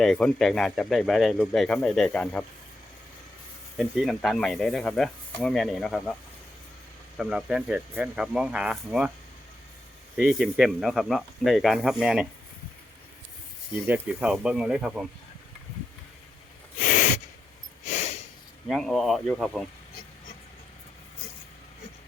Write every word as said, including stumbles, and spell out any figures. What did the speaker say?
ได้คนแปลกหน้าจับได้ใบได้รูปได้ครับได้ได้การครับ เป็นสีน้ำตาลใหม่เลยนะครับเด้องัวแม่นี่เนาะครับเนาะ สำหรับแฟนเพจแฟนครับมองหางัว สีเข้มๆเนาะครับเนาะได้การครับแม่นี่ กีบเรียบกีบเข้าเบิ้งมาเลยครับผม ยังอ่อๆอยู่ครับผม